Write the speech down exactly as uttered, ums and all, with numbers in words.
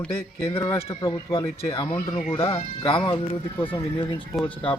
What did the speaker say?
ఉంటే కేంద్ర రాష్ట్ర ప్రభుత్వాలు ఇచ్చే అమౌంట్ను కూడా గ్రామ అభివృద్ధి కోసం వినియోగించుకోవచ్చు. కాబట్టి.